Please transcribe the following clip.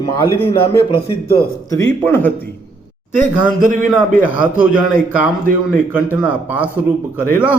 માલિની નામે પ્રસિદ્ધ સ્ત્રી પણ હતી. તે ગાંધર્વીના બે હાથો જાણે કામદેવને કંઠના પાસરૂપ કરેલા.